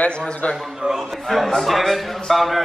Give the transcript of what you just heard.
Guys, how's it going? I'm David, founder.